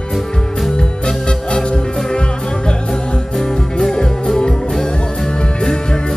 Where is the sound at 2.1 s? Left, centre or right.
Left.